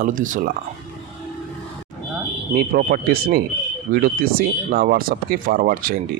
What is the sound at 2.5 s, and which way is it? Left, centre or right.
Speech, right.